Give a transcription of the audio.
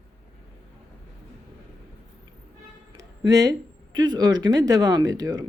Ve düz örgüme devam ediyorum.